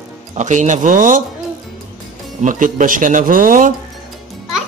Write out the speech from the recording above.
Okay na, Vo? Mag-toothbrush ka na, Vo?